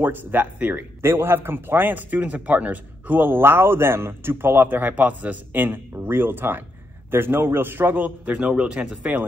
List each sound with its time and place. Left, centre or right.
0.0 s speech: right
1.0 s speech: right
8.5 s a man's voice: right